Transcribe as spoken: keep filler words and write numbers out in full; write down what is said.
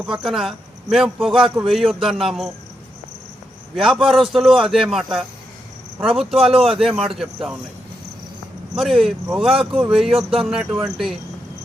పక్కన మేము పొగాకు వేయొద్దన్నాము, వ్యాపారస్తులు అదే మాట, ప్రభుత్వాలు అదే మాట చెప్తా ఉన్నాయి. మరి పొగాకు వేయొద్దన్నటువంటి